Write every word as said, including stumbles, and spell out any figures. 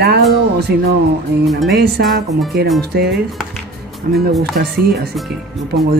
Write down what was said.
Lado o si no en la mesa, como quieran ustedes. A mí me gusta así, así que lo pongo.